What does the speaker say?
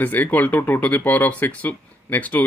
Is equal to 2 to the power of 6. Next.